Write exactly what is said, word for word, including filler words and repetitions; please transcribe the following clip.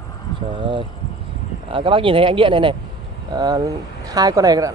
Trời ơi. À, các bác nhìn thấy ánh điện này này. À, hai con này.